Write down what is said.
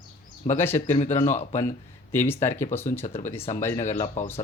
बघा शेतकरी मित्रांनो, आपण 23 तारखेपासून छत्रपती संभाजीनगरला पावसाला.